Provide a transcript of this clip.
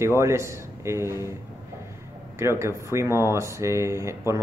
Goles. Creo que fuimos por